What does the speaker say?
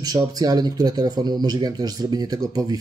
Opcja, ale niektóre telefony umożliwiają też zrobienie tego po Wi-Fi.